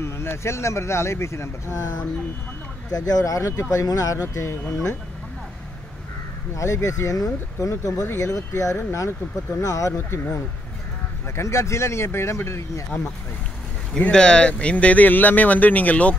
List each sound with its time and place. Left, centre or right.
0.0 s speech: left
6.5 s speech: left
11.3 s speech: left
14.1 s speech: centre